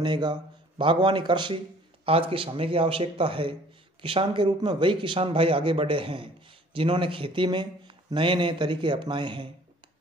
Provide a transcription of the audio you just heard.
बनेगा। बागवानी कृषि आज के समय की आवश्यकता है। किसान के रूप में वही किसान भाई आगे बढ़े हैं जिन्होंने खेती में नए नए तरीके अपनाए हैं।